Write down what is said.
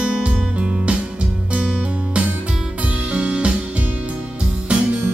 (no speech)